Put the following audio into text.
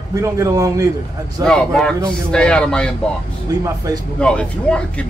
We don't get along neither. No, Mark, we don't get along. stay out of my inbox. Leave my Facebook alone. No, if you want to give